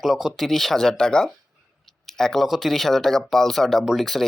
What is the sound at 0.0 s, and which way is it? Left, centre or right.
Speech, centre.